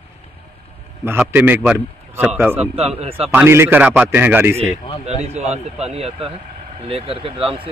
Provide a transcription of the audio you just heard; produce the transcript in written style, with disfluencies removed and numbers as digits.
हफ्ते में एक बार सबका पानी लेकर आप आते हैं गाड़ी से? गाड़ी से वहाँ से पानी आता है लेकर के ड्राम से।